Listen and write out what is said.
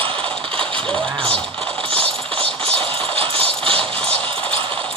Wow.